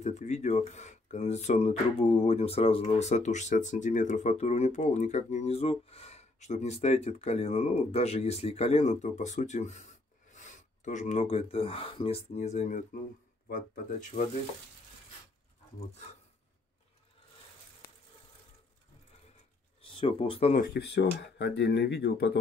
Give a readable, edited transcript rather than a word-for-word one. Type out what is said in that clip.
Это видео. Канализационную трубу выводим сразу на высоту 60 сантиметров от уровня пола, никак не внизу, чтобы не ставить это колено. Ну, даже если и колено, то по сути тоже много это места не займет. Ну, подача воды. Вот. Все, по установке все. Отдельное видео потом.